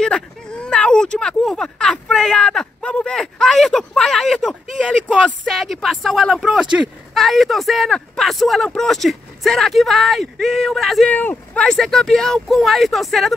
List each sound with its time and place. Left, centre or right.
0.0 s a sound: centre
3.9 s speech: centre
5.6 s speech: centre
6.3 s speech: centre
11.1 s speech: left
11.6 s speech: centre